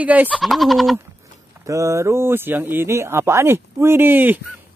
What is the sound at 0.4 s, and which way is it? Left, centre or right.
Speech, centre.